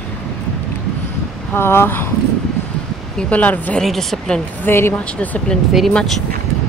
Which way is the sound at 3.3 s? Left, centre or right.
Left.